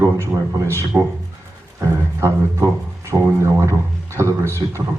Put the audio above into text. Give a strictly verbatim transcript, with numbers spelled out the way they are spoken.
즐거운 주말 보내시고 예, 다음에 또 좋은 영화로 찾아뵐 수 있도록.